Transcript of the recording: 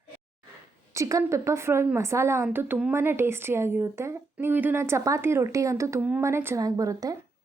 Chicken pepper fry masala ಅಂತೂ ತುಂಬಾ ಟೇಸ್ಟಿಯಾಗಿರುತ್ತೆ. ನೀವು ಇದನ್ನು ಚಪಾತಿ ರೊಟ್ಟಿಗಂತೂ ತುಂಬಾ ಚೆನ್ನಾಗಿ ಬರುತ್ತೆ.